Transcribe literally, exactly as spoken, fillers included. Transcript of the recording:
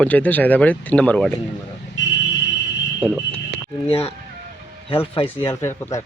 পঞ্চায়েতের সায়দাবাড়ি তিন নম্বর ওয়ার্ডে। তিন নম্বর ওয়ার্ডে। ধন্যবাদ। দুনিয়া হেল্প পাইছি, হেল্পের কথা।